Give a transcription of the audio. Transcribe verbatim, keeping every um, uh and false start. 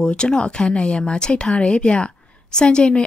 ကျွန်တော်အခန်းနံရံမှာချိတ်ထားတယ်ဗျ။စံချိန်တွေ။